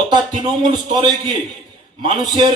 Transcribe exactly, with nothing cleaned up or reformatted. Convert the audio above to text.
অর্থাৎ তৃণমূল স্তরে গিয়ে মানুষের।